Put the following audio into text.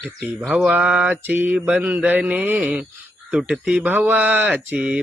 तुटती भवाची बंधने, तुटती भवाची.